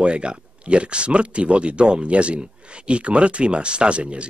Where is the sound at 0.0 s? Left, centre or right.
Right.